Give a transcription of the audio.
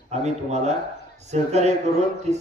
आम्ही तुम्हाला सहकार्य करून ती.